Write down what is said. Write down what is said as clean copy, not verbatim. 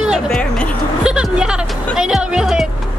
The bare minimum. Yeah, I know, really.